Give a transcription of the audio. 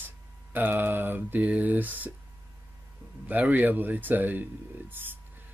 This variable, it's